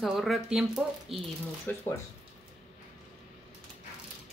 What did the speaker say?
Ahorra tiempo y mucho esfuerzo.